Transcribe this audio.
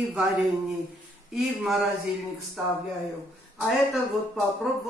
Варенье. И в морозильник вставляю. А это вот попробовать.